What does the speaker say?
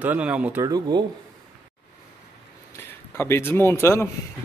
Né, o motor do Gol. Acabei desmontando.